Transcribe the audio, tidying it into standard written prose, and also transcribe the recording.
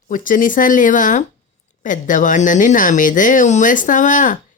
ఉచ్చనీసాలు లేవా? పెద్దవాడినని నా మీదే ఉమ్మేస్తావా?